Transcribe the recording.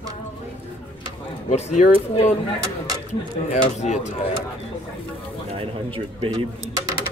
What's the earth one? Halves the attack. 900, babe.